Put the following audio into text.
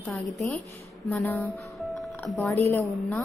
తాగితే మన బాడీలో ఉన్న